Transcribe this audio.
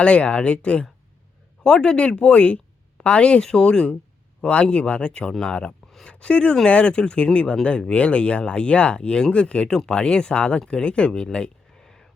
அழைத்து ஹோட்டலில் போய் பழைய சோறு வாங்கி வர சொன்னாராம். சிறிது நேரத்தில் திரும்பி வந்த வேலையால், ஐயா, எங்கு கேட்டும் பழைய சாதம் கிடைக்கவில்லை.